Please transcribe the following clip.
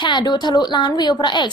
แห่ดูทะลุล้านวิวพระเอก